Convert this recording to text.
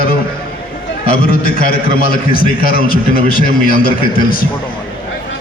అభివృద్ధి కార్యక్రమాలకి శ్రీకారం చుట్టిన విషయం మీ అందరికీ తెలుసు.